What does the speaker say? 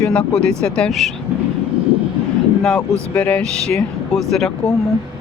Що знаходиться теж на узбережжі озера Кому.